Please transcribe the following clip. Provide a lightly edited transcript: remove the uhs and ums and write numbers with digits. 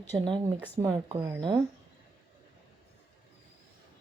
ಚೆನ್ನಾಗಿ ಮಿಕ್ಸ್ ಮಾಡ್ಕೊಳ್ಳೋಣ.